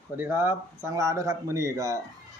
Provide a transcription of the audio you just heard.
สวัสดีครับสังลาด้วยครับมื้อนี้ก็